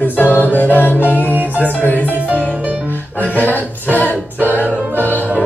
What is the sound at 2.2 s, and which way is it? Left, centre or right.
Music, right.